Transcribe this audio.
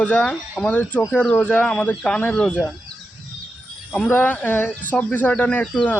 রোজা, আমাদের চোখের রোজা, আমাদের কানের রোজা। আমরা সব বিষয়টা নিয়ে একটু।